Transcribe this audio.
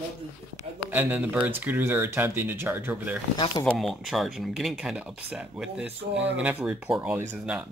And then the bird scooters are attempting to charge over there. Half of them won't charge, and I'm getting kind of upset with this. I'm going to have to report all these as not